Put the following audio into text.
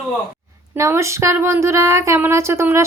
নমস্কার বন্ধুরা, কেমন আছো তোমরা?